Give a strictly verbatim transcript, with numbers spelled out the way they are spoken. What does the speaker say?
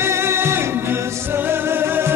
Innocent.